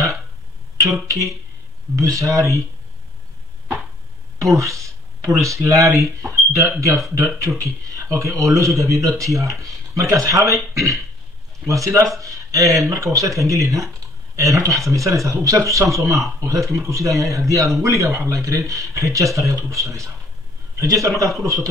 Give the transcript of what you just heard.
Turkey Bursari Burslari.gov.turkey, okay, oo loo soo gaabiyey .tr. Marka asxaabay, waa sidaas. Marka websitekan gelaynaa. Horta waxaad samaysanaysaa websiteku saan soo maaha. Websiteka markuu sidaan yahay, haddii aadan weligaa wax apply gareyn, register ayaad ku dhufsanaysaa. Register markaad ku dhufsato.